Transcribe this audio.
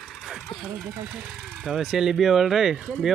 તો હવે છેલ્લી બે વળ રહી. બે.